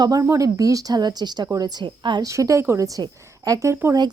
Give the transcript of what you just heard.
সবার মনে বিষ ঢালার চেষ্টা করেছে, আর সেটাই করেছে। একের পর এক।